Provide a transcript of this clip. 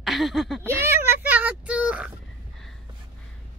Yeah, on va faire un tour.